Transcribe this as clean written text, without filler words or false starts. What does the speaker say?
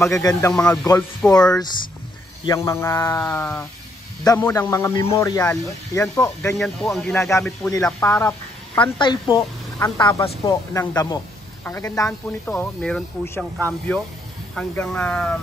Magagandang mga golf course, yung mga damo ng mga memorial. Yan po, ganyan po ang ginagamit po nila para pantay po ang tabas po ng damo. Ang kagandahan po nito, oh, meron po siyang kambyo hanggang